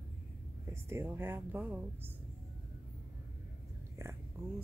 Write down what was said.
They still have bulbs. Got